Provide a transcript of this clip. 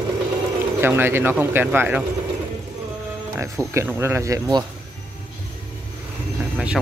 Trong này thì nó không kén vải đâu. Đấy, phụ kiện cũng rất là dễ mua. Đấy, máy.